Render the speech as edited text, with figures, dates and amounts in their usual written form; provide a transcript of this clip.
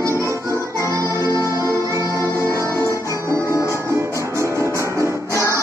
Venezuela.